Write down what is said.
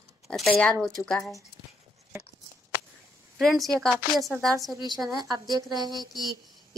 तैयार हो चुका है। फ्रेंड्स, यह काफ़ी असरदार सॉल्यूशन है। आप देख रहे हैं कि।